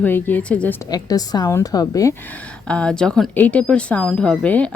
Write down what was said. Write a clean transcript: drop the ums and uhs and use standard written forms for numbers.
হয়ে গিয়েছে, জাস্ট একটা সাউন্ড হবে। যখন এই টাইপের সাউন্ড হবে।